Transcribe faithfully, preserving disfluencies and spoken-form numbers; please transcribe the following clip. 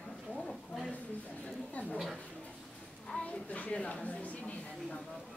Sitten siellä on se sininen talo.